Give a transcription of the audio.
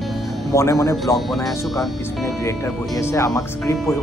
মনে মনে ব্লগ বনাই আছোঁ, কাৰণ পিছপিনে ডিৰেক্টৰ বহি আছে, আমাক স্ক্ৰিপ্ট পঢ়িব।